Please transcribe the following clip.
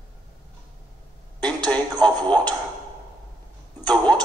Intake of water. The water